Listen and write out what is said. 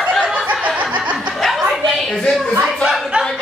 That was lame. Is it time to break?